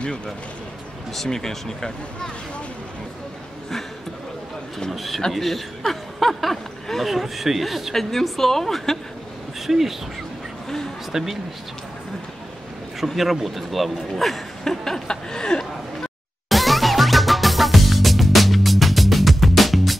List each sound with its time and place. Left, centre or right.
1.1 s speech: centre
4.9 s a man's voice: centre
9.7 s a man's voice: centre
11.1 s speech: centre
13.0 s a man's voice: centre
14.6 s chuckle: centre
16.4 s music: centre